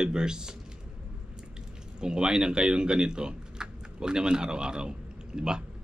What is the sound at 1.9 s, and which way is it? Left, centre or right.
Speech, right.